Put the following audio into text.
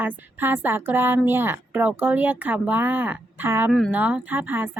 ภาษากลางเนี่ยเราก็เรียกคำว่าธรรมเนาะถ้าภาษ